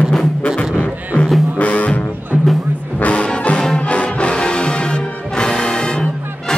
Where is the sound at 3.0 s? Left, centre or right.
Left.